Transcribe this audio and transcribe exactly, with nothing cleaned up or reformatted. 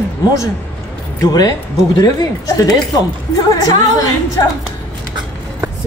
Може. Добре, благодаря ви. Ще действам. Чао! Чао!